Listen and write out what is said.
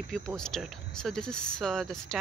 Keep you posted. So this is the